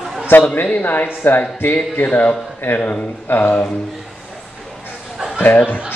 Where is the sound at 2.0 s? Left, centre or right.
Left.